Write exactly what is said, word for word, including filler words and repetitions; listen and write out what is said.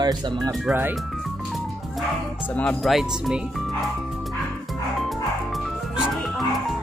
Sa mga bride, sa mga bridesmaid.